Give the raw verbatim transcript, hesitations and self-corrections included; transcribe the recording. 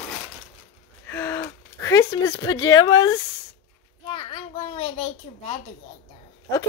Christmas pajamas? Yeah, I'm going with they to bed later. Okay.